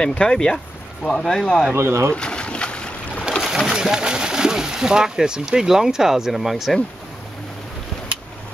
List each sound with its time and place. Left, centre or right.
0.1 s speech: centre
1.8 s speech: right
2.1 s boat: centre
3.4 s speech: centre